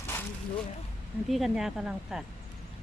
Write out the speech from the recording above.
พี่กัญญากำลังตัด